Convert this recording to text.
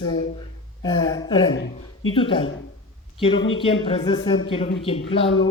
Reming. I tutaj kierownikiem, prezesem, kierownikiem planu.